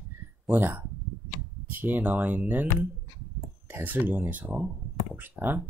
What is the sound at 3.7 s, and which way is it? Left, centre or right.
Speech, right.